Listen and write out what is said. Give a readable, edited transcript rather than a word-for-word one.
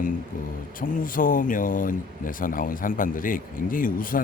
그 청소면에서 나온 산반들이 굉장히 우수한.